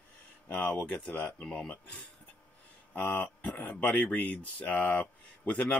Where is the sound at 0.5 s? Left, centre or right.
Left.